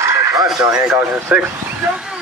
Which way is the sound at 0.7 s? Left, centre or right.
Centre.